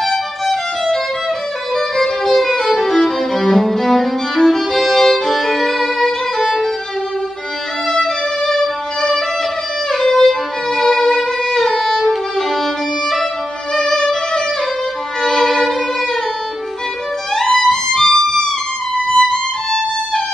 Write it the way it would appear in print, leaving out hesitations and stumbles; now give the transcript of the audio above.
(no speech)